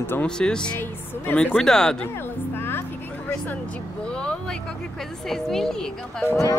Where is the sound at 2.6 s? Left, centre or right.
Left.